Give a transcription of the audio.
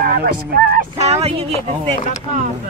Tyler, you get to sit by Papa.